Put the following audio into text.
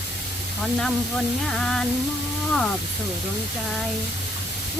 ขอนำผลงานมอบสู่ดวงใจ